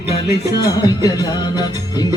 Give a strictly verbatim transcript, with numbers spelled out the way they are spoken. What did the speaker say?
தலை சாய்க்கலானார்.